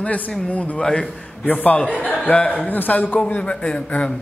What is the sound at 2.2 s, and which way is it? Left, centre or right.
Speech, left.